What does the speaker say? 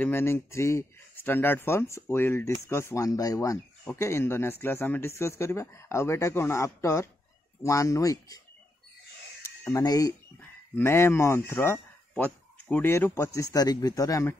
Remaining three standard forms we will discuss one by one, okay? In the next class ଆମେ discus କରିବା। ଆଉ ଏଇଟା କ'ଣ, after one week, ମାନେ ଏଇ ମେ ମନ୍ଥର 20ରୁ 25 ତାରିଖ ଭିତରେ ଆମେ।